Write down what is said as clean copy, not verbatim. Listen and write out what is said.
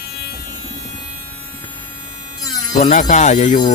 ส่วนราคาจะอยู่